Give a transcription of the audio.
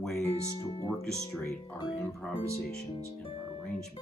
Ways to orchestrate our improvisations and our arrangements.